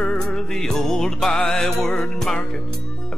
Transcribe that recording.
The old Byward Market.